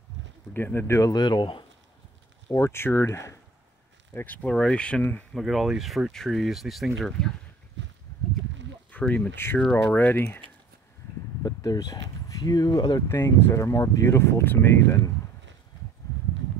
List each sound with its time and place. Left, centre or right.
0.5 s speech: left
1.1 s speech: left
2.5 s speech: left
4.1 s speech: left
5.3 s speech: centre
8.9 s speech: centre
9.3 s speech: left
11.4 s speech: left
13.1 s speech: left
14.1 s speech: left
14.4 s speech: left